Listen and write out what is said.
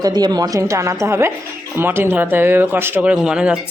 দিয়ে মর্টিনটা আনাতে হবে, মর্টিন ধরাতে হবে। এভাবে কষ্ট করে ঘুমানো যাচ্ছে।